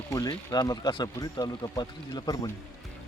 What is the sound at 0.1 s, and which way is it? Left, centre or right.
Speech, centre.